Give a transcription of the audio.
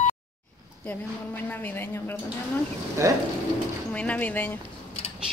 Ya, mi amor, muy navideño, ¿verdad, mi amor? ¿Eh? Muy navideño.